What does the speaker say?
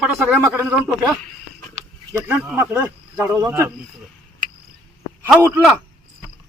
सगळ्या माकडाने जाऊन टोप्या घेतल्या, माकडं झाडावर जाऊन चढली. हा उठला.